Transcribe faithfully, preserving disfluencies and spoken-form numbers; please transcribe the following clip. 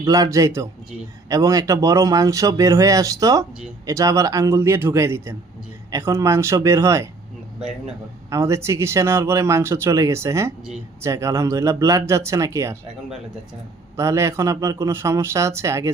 Blood যাইতো জি। এবং একটা বড় মাংস বের হয়ে আসতো, জি। এটা আবার আঙ্গুল দিয়ে ঢুকাই দিতেন। জি। এখন মাংস বের হয়? বাইরে না এখন। আমাদের চিকিৎসা নেওয়ার পরে মাংস চলে গেছে। হ্যাঁ, জি। যাক আলহামদুলিল্লাহ। ব্লাড যাচ্ছে নাকি আর? এখন বাইরে যাচ্ছে না। তাহলে এখন আপনার কোনো সমস্যা আছে আগে?